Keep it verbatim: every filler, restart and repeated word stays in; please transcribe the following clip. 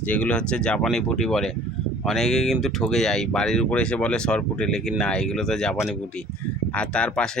যেগুলো হচ্ছে জাপানি পুঁটি বলে। অনেকে কিন্তু ঠকে যায়, বাড়ির উপরে এসে বলে সরপুঁটি, লেকিন না, এগুলো তো জাপানি পুঁটি। আর তার পাশে।